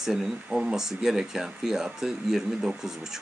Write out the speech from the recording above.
Hissenin olması gereken fiyatı 29,5.